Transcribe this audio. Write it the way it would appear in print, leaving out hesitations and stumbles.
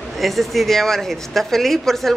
Ese sí de Barajito. Está feliz por ser.